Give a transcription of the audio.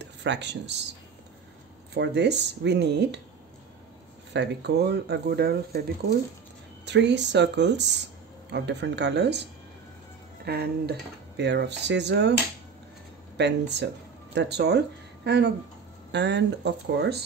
Fractions. For this we need Fevicol, a good old Fevicol, three circles of different colors and pair of scissors, pencil. That's all. And of course